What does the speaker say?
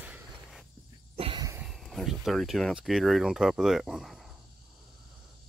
There's a 32-ounce Gatorade on top of that one.